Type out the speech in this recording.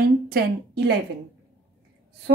10, 11. So